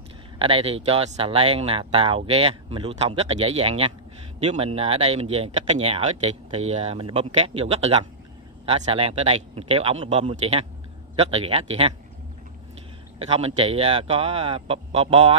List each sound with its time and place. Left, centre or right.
0.4 s speech: centre
13.2 s speech: centre